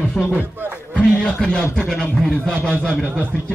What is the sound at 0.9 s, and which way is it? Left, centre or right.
Speech, centre.